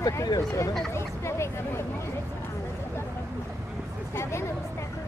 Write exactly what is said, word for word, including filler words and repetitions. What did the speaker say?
Da criança, né? Fazer isso pra pegar bolinha. Tá vendo? Você tá.